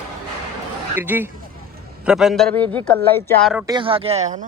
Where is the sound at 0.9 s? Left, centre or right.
Centre.